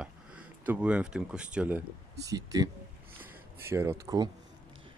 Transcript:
Tu byłem w tym kościele City w środku.